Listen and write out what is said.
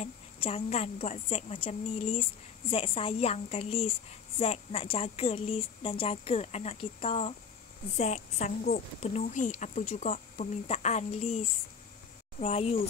Jangan buat Zack macam ni, Liz. Zack sayangkan Liz. Zack nak jaga Liz dan jaga anak kita. Zack sanggup penuhi apa juga permintaan Liz. Rayu.